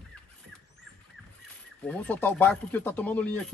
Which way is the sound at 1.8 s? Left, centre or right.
Centre.